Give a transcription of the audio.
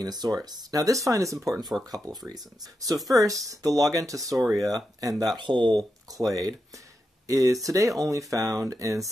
Now this find is important for a couple of reasons. So first, the Lognkosauria and that whole clade is today only found in